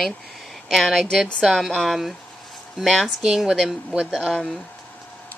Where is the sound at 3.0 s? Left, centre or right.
Centre.